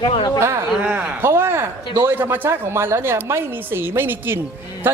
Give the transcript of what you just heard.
เพราะว่าโดยธรรมชาติของมันแล้วเนี่ยไม่มีสีไม่มีกลิ่นถ้า